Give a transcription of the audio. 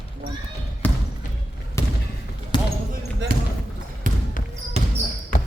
One.